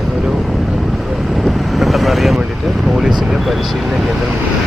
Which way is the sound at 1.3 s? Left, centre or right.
Centre.